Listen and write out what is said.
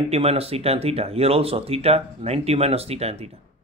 90 minus theta and theta. Here also theta, 90 minus theta and theta.